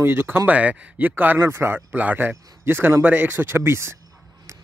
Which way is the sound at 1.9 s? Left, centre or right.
Centre.